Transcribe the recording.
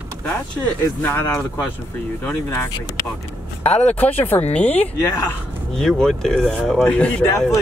That shit is not out of the question for you. Don't even act like it fucking is. Out of the question for me? Yeah. You would do that while you're driving. He definitely